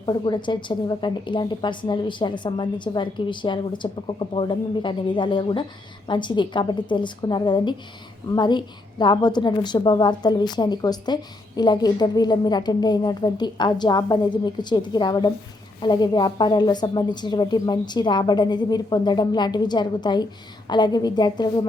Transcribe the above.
ఎప్పుడు కూడా చర్చనివ్వకండి. ఇలాంటి పర్సనల్ విషయాలకు సంబంధించి వారికి విషయాలు కూడా చెప్పుకోకపోవడం మీకు అన్ని విధాలుగా కూడా మంచిది. కాబట్టి తెలుసుకున్నారు కదండి. మరి రాబోతున్నటువంటి శుభవార్తల విషయానికి వస్తే, ఇలాగే ఇంటర్వ్యూలో మీరు అటెండ్ అయినటువంటి ఆ జాబ్ అనేది మీకు చేతికి రావడం, అలాగే వ్యాపారాల్లో సంబంధించినటువంటి మంచి రాబడి అనేది మీరు పొందడం లాంటివి జరుగుతాయి. అలాగే విద్యార్థులకు.